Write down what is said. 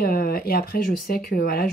Et après, je sais que voilà,